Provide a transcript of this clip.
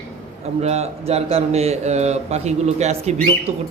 আমরা যার কারণে পাখিগুলোকে আজকে বিরক্ত করতে।